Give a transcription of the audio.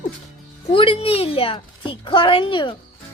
കൂടുന്നില്ല, കുറഞ്ഞു.